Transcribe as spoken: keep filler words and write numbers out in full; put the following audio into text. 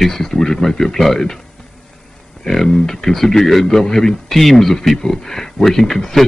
Cases to which it might be applied, and considering and having teams of people working.